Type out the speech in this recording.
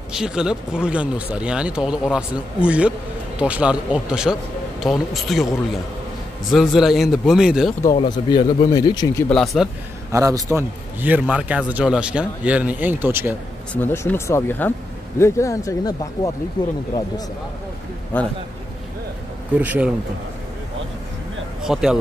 Ikki qilib qurilgan do'stlar. Ya'ni tog'ni orasini o'yib, toshlarni olib tashlab, tog'ni ustiga qurilgan. Zilzila endi bo'lmaydi, xudo xolasa bu yerda bo'lmaydi, chunki bilasizlar, Arabiston yer markazida joylashgan, yerning eng tochka qismida, shuni hisobiga ham, lekin anchagina baquvvatli ko'rinib turadi do'stlar. Mana ko'rishingiz mumkin. Hotel.